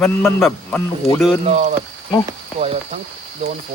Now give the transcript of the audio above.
มันแบบมันโหเดิน รอแบบ เนาะ ป่วยแบบทั้งโดนฝ